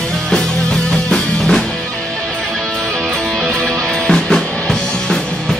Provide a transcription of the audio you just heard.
(no speech)